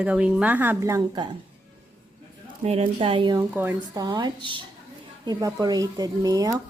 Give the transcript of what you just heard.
Gawing maja blanca. Meron tayong cornstarch, evaporated milk.